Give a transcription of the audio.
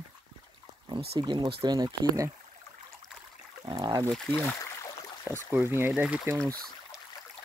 Vamos seguir mostrando aqui, né? A água aqui, ó. Essas curvinhas aí deve ter uns.